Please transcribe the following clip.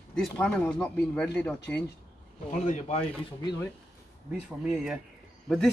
This panel has not been welded or changed. The panel that you buy is from me, though, innit? These from here, yeah. But this